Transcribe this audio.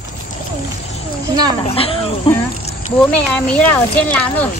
Bố mẹ Mỹ là ở trên lán rồi.